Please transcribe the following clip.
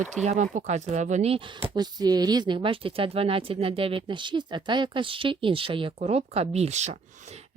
От я вам показувала, вони ось різних, бачите, ця 12 на 9 на 6, а та якась ще інша є коробка, більша.